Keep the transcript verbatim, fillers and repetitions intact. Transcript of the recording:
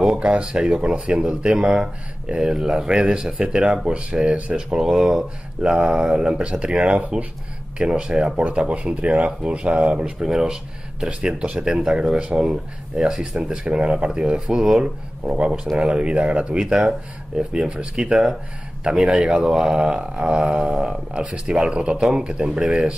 Boca, se ha ido conociendo el tema, eh, las redes, etcétera, pues eh, se descolgó la, la empresa Trinaranjus, que nos eh, aporta pues un Trinaranjus a los primeros trescientos setenta, creo que son, eh, asistentes que vengan al partido de fútbol, con lo cual pues tendrán la bebida gratuita, eh, bien fresquita. También ha llegado a, a, al festival Rototom, que en breves.